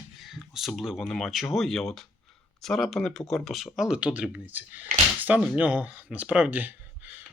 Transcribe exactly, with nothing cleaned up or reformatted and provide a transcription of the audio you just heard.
Особливо нема чого, є от царапини по корпусу, але то дрібниці. Стан в нього насправді.